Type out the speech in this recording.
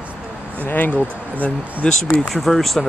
And angled, and then this would be traversed on